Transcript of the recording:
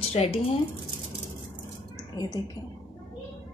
Ready हैं, ये देखें।